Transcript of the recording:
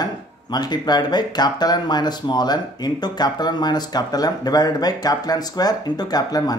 N multiplied by capital N minus small n into capital N minus capital M divided by capital N square into capital N minus.